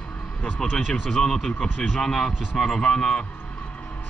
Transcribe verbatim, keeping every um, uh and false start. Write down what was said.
Rozpoczęciem sezonu tylko przejrzana, przesmarowana.